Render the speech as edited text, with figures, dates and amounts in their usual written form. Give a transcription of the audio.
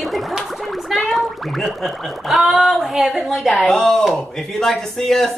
Get the costumes now? Oh, heavenly day. Oh, if you'd like to see us